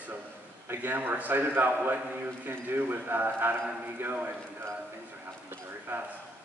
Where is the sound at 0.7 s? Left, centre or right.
Right.